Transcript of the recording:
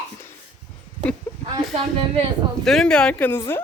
Ay sen bembeyaz oldun. Dönün bir arkanızı.